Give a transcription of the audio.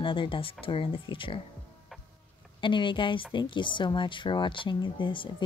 Another desk tour in the future. Anyway guys, thank you so much for watching this video.